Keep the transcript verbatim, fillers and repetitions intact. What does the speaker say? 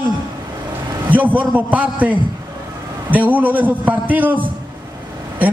Yo formo parte de uno de esos partidos.